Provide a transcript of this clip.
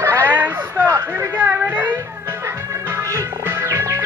And stop. Here we go. Ready?